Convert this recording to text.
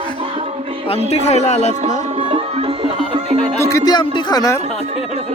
आमटी खायला आलास ना तू? किती आमटी खाणार?